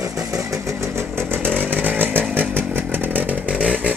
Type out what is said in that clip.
(no speech)